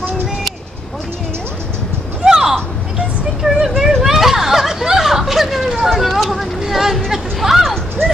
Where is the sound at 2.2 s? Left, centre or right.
Centre.